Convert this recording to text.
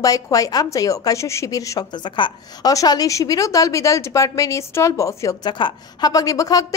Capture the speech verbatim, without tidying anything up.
Bai Khowai amchaio kaisa shibir songchajakha. O salni shibiro dal bidal department ni stall bo phiyokjakha. Hapangni bwkhak.